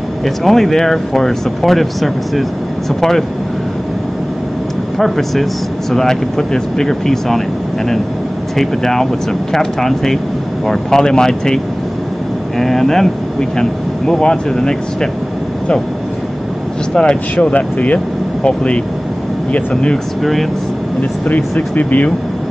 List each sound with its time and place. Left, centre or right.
0.2 s speech: centre
4.9 s speech: centre
8.5 s speech: centre
16.9 s speech: centre
17.4 s speech: left
21.5 s speech: left